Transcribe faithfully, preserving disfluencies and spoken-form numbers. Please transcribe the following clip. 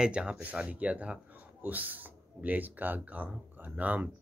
जहाँ पे शादी किया था उस विलेज का गांव का नाम।